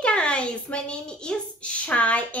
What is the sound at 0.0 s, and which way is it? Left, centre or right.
A woman's voice, centre.